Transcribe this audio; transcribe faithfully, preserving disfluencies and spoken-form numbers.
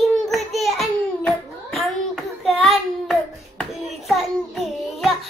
친구들 안녕, 방구가 안녕, 우산들여.